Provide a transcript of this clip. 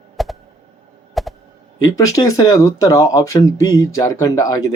ಈ ಪ್ರಶ್ನೆಗೆ ಸರಿಯಾದ ಉತ್ತರ ಆಪ್ಷನ್ ಬಿ ಜಾರ್ಖಂಡ್ ಆಗಿದೆ.